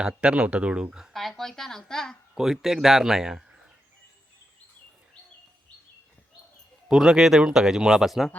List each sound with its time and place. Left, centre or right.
0.0 s speech: centre
1.1 s a woman's voice: centre
2.3 s speech: centre
6.8 s speech: centre